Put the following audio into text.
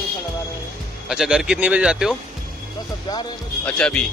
अच्छा, घर कितने बजे जाते हो? बस अब जा रहे हैं। अच्छा, अभी।